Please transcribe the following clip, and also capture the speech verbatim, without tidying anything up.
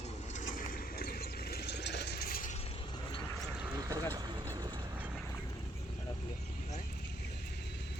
नंतर का? अडकले. काय?